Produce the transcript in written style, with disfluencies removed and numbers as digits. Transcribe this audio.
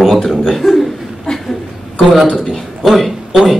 思ってるんで、こうなった時に「おいおい。